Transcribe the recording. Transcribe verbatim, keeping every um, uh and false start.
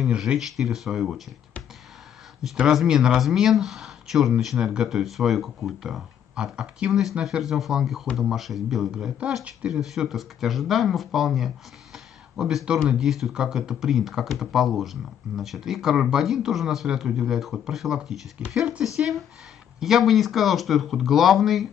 Жэ четыре в свою очередь. Значит, размен, размен. Черный начинает готовить свою какую-то активность на ферзевом фланге ходом а шесть. Белый играет аш четыре. Все, так сказать, ожидаемо вполне. Обе стороны действуют, как это принято, как это положено. Значит, и король бэ один тоже нас вряд ли удивляет ход профилактический. Ферзь цэ семь. Я бы не сказал, что этот ход главный.